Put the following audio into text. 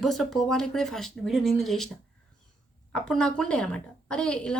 బాస్లో పోవాలి కూడా ఫస్ట్ వీడియో నేను చేసిన. అప్పుడు నాకు ఉండే అనమాట, అరే ఇలా.